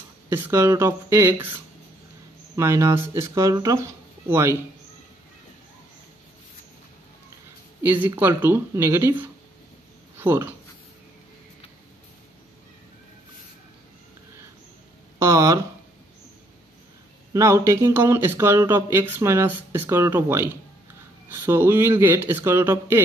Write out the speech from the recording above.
Square root of x minus square root of y is equal to negative 4. Or now taking common square root of x minus square root of y, so we will get square root of